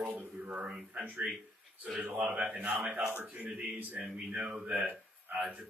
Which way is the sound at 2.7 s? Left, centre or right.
Centre.